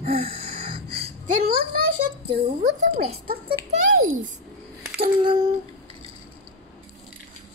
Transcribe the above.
Then what I should do with the rest of the days? Dun dun.